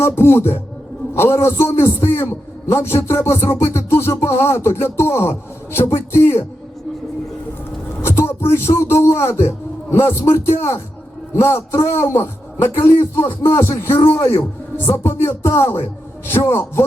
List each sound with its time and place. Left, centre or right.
0.0 s a sound: left
1.1 s music: left
8.0 s a man's voice: left
11.3 s music: left